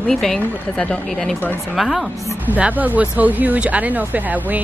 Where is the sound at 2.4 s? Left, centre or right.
Right.